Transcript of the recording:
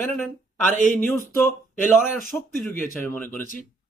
মেনে নেন। আর এই নিউজ তো এই লড়াইয়ের শক্তি জুগিয়েছে আমি মনে করেছি।